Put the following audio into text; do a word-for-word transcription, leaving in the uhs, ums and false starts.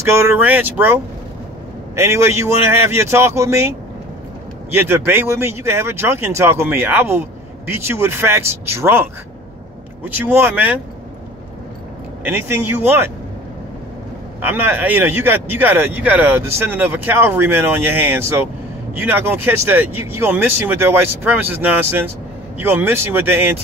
Go to the ranch, bro. Any way you want to have your talk with me, your debate with me, you can have a drunken talk with me. I will beat you with facts drunk. What you want, man? Anything you want. I'm not, you know, you got, you got a, you got a descendant of a cavalryman on your hands, so you're not gonna catch that. You, you gonna miss him with that white supremacist nonsense. You gonna miss him with the anti.